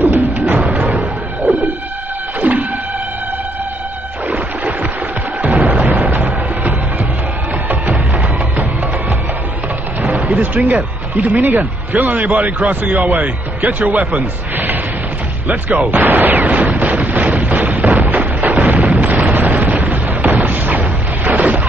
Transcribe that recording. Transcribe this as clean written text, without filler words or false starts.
இது ஸ்ட்ரிங்கர், இது minigun. Kill anybody crossing your way. Get your weapons. Let's go.